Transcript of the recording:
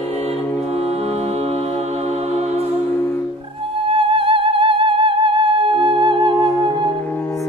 (no speech)